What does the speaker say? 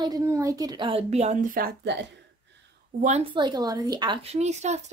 I didn't like it, beyond the fact that once, like, a lot of the action-y stuff